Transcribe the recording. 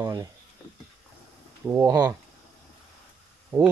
Ni. Keluar ha. Oh.